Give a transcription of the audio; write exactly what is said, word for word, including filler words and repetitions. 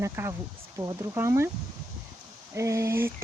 На каву з подругами. Е,